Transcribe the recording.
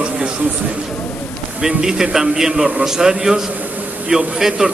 Los que sufren. Bendice también los rosarios y objetos.